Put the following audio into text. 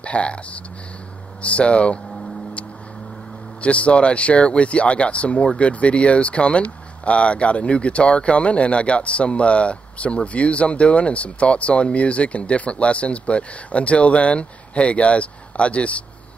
Past. So, just thought I'd share it with you. I got some more good videos coming. I got a new guitar coming, and I got some reviews I'm doing and some thoughts on music and different lessons. But until then, hey guys, I just